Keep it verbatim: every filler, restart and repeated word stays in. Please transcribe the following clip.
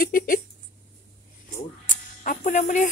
Apa nama dia?